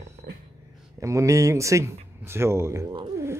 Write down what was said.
Em Moni cũng xinh. Rồi.